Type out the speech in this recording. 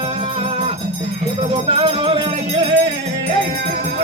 என்று பொன்னானோ வேலையே.